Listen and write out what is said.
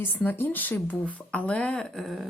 Звісно, інший був, але.